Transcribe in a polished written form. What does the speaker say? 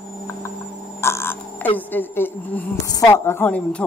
Fuck, I can't even talk.